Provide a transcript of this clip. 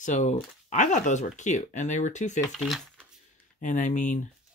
So I thought those were cute, and they were $2.50. And I mean,